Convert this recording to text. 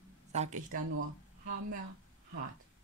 Sag ich da nur, hammerhart.